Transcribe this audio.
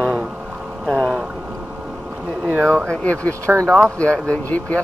You know, if it's turned off, the GPS